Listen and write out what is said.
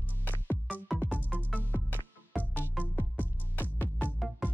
(no speech)